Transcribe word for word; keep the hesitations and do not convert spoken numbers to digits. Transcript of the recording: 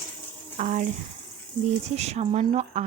আর দিয়েছি সামান্য।